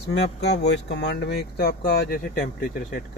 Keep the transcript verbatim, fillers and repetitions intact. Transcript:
इसमें आपका voice command में एक तो आपका जैसे टेम्परेचर सेट।